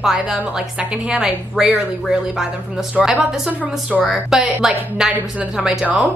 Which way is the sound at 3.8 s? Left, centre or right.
Centre.